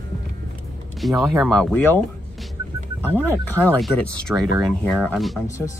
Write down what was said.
Y'all hear my wheel? I want to kind of like get it straighter in here. I'm so